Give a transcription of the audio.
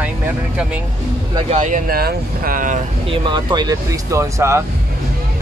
Meron rin kaming lagayan ng yung mga toiletries doon sa